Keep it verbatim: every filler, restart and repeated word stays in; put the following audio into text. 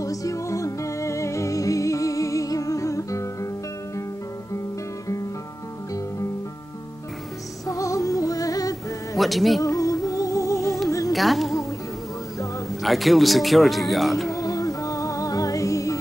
Your name. Somewhere What do you mean? Guard? I killed a security guard.